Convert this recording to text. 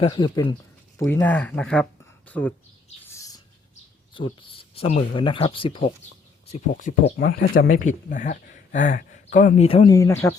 ก็คือเป็นปุ๋ยนานะครับ สูตร เสมอนะครับ 16 16 16 มั้งถ้าจะไม่ผิดนะฮะ ก็มีเท่านี้นะครับ